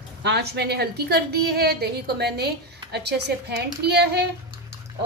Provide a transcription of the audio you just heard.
आंच मैंने हल्की कर दी है। दही को मैंने अच्छे से फेंट लिया है।